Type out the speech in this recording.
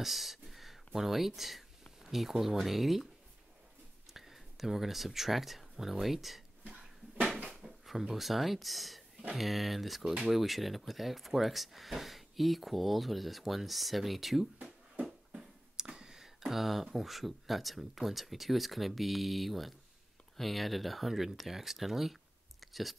Plus 108 equals 180. Then we're going to subtract 108 from both sides, and this goes away. We should end up with 4x equals, what is this, 172? Oh shoot, not 172. It's going to be what? I added 100 there accidentally. Just